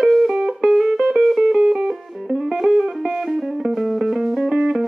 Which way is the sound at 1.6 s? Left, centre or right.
Right.